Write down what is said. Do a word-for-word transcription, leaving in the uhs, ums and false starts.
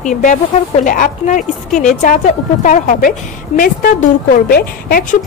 Cream ব্যবহার করলে আপনার স্কিনে যা যা উপকার হবে, মেস্তা দূর করবে, একশো।